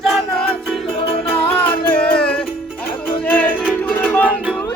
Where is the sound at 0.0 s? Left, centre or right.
Centre.